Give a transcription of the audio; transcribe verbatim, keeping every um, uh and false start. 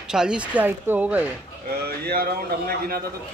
चालीस की हाइट पे होगा ये। ये अराउंड हमने गिना था तो।